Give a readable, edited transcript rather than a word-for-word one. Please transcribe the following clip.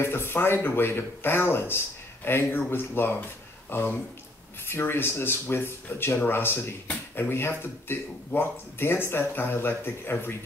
Have to find a way to balance anger with love, furiousness with generosity, and we have to dance that dialectic every